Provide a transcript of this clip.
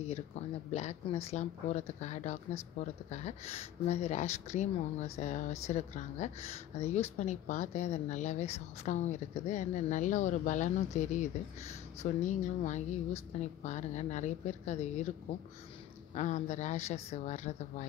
இருக்கும். அந்த பிளாக்னஸ்லாம் போகிறதுக்காக, டார்க்னஸ் போகிறதுக்காக இந்த மாதிரி ரேஷ் க்ரீம் அவங்க வச்சுருக்குறாங்க. அதை யூஸ் பண்ணி பார்த்தேன், அது நல்லாவே சாஃப்டாகவும் இருக்குது அண்ட் நல்ல ஒரு பலனும் தெரியுது. ஸோ நீங்களும் வாங்கி யூஸ் பண்ணி பாருங்கள். நிறைய பேருக்கு அது இருக்கும், அந்த ரேஷஸ் வர்றது.